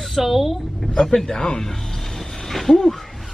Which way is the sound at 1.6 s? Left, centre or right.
Centre.